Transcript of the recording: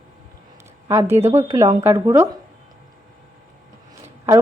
আর দিয়ে দেবো একটু লঙ্কার গুঁড়ো। আর